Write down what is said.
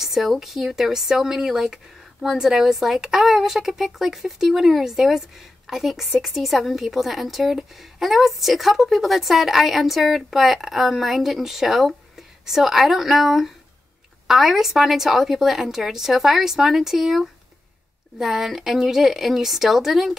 So cute. There were so many like ones that I was like, oh, I wish I could pick like 50 winners. There was, I think, 67 people that entered. And there was a couple people that said I entered, but mine didn't show. So I don't know. I responded to all the people that entered. So if I responded to you, then, and you did, and you still didn't